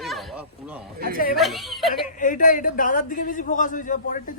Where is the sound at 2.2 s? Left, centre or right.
Left.